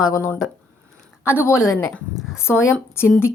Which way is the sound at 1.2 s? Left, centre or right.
Left.